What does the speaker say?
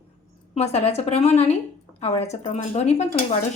मसाल्याचं प्रमाण आणि आवळ्याचं प्रमाण दोन्ही पण तुम्ही वाढवू.